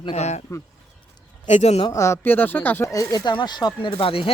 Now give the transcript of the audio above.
এই জন্য প্রিয় দর্শক, আসলে এটা আমার স্বপ্নের বাড়ি। হ্যাঁ।